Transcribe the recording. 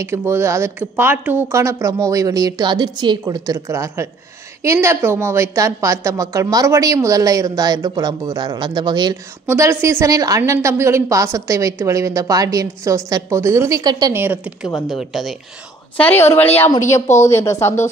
போது அதற்கு பார்ட் 2க்கான ப்ரொமோவை வெளியிட்டு அதிர்ச்சியை கொடுத்திருக்கிறார்கள். இந்த ப்ரோமோவைத்தான் பார்த்த மக்கள் மறுபடியும் முதல்ல இருந்தா என்று புலம்புகிறார்கள். அந்த வகையில் முதல் சீசனில் அண்ணன் தம்பிகளின் பாசத்தை வைத்து வெளிவந்த பாண்டியன் ஸ்டோர்ஸ் தற்போது இறுதிக்கட்ட நேரத்திற்கு வந்துவிட்டது. சரி, ஒரு வழியாக முடிய போகுது என்ற சந்தோஷம்.